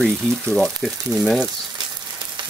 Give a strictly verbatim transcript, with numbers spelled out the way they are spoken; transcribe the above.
Preheat for about fifteen minutes.